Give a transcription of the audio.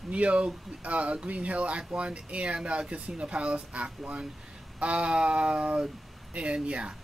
Neo Green Hill Act 1, and Casino Palace Act 1. And yeah.